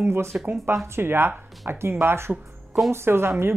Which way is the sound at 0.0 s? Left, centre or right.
Right.